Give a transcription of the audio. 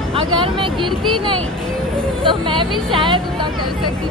अगर मैं गिरती नहीं तो मैं भी शायद उतना कर सकती।